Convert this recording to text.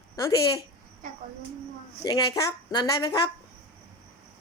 น้องที แต่ก็เริ่มง่วง ยังไงครับ นอนได้ไหมครับ?